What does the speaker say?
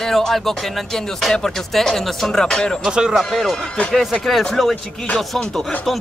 Algo que no entiende usted porque usted no es un rapero. No soy rapero, ¿te crees? Se cree el flow el chiquillo tonto.